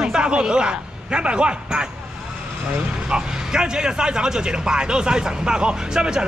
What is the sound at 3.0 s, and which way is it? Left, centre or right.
A man's voice, centre.